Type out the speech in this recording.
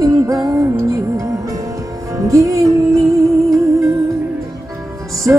半夜見面。